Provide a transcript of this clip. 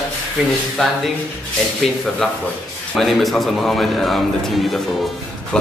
Finish sanding and paint the blackboard. My name is Hassan Mohammed and I'm the team leader for